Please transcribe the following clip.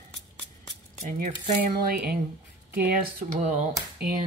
And your family and guests will